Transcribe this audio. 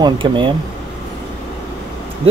One come in.